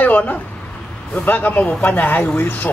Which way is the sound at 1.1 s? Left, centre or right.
Left.